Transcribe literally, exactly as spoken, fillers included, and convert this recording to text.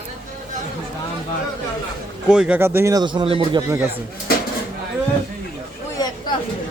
কই কাকা, দেখি না তো সোনালী মুরগি আপনার কাছে। ওই একটা।